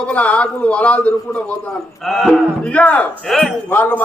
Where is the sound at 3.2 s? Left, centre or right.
Centre.